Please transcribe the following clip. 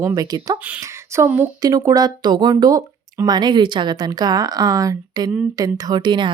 ತೊಗೊಬೇಕಿತ್ತು. So ಮೂಗ್ತಿನೂ ಕೂಡ ತೊಗೊಂಡು ಮನೆಗೆ ರೀಚ್ ಆಗೋ ತನಕ 10, 10:30ನೇ.